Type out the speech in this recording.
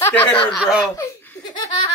Scared, bro.